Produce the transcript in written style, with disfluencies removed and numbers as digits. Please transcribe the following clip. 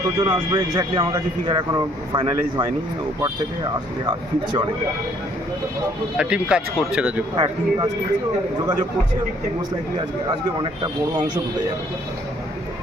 কতজন আসবে এক্স্যাক্টলি আমার কাছে ফিগার এখনও ফাইনালাইজ হয়নি। ওপার থেকে আসলে ফিরছে অনেকে। টিম কাজ করছে রাজু? হ্যাঁ, টিম কাজ করছে, যোগাযোগ করছে। মোস্ট লাইকলি আজকে অনেকটা বড় অংশ ঢুকে যাবে।